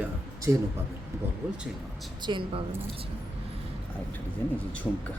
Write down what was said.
চেনও পাবেন, বল বল চেনও আছে। চেন পাবেন, আচ্ছা। আরেকটা ডিজাইন, এই যে ঝুমকা।